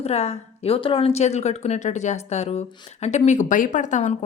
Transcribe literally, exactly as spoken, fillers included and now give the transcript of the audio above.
రా యువతల వాళ్ళని చేతులు కట్టుకునేటట్టు చేస్తారు అంటే మీకు భయపడతాం అనుకో.